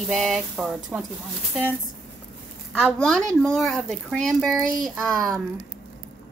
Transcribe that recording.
Bag for 21 cents. I wanted more of the cranberry.